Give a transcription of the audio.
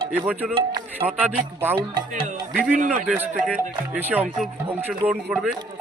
এবছরও শতাধিক বাউল বিভিন্ন দেশ থেকে এসে অংশগ্রহণ করবে।